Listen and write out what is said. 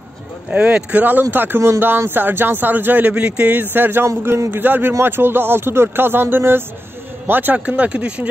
Evet, Kralın takımından Sercan Sarıca ile birlikteyiz. Sercan, bugün güzel bir maç oldu. 6-4 kazandınız. Maç hakkındaki düşünce.